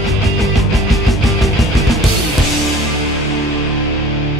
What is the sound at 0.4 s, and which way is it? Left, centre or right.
Music, centre.